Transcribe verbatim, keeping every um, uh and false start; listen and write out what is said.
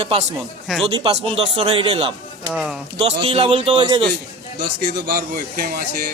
পাঁচ মন, হ্যাঁ। যদি পাঁচ মন দশ হয় এটাই লাভ। ও। দশ কেজি লাভ হলে তো ওইটাই দশ। দশ কেজি তো বাড়বই, ফ্রেম আছে।